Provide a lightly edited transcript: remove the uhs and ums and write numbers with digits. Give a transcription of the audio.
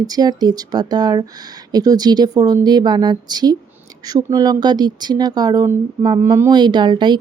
আর তেজপাতা আর একটু জিরে ফোড়ন দিয়ে বানাচ্ছি। শুকনো লঙ্কা দিচ্ছি না, কারণ মাম্মামও এই ডালটাই।